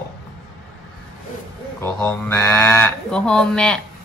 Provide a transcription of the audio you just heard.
5本目。 5本目。